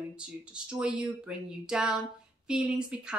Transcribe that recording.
To destroy you, bring you down. Feelings become